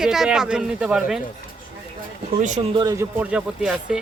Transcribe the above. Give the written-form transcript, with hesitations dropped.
এটা একজন নিতে পারবেন, খুবই সুন্দর। এই যে প্রজাপতি আছে।